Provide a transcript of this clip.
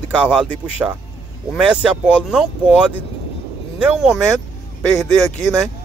De cavalo de puxar. O Mestre Apolo não pode, em nenhum momento, perder aqui, né?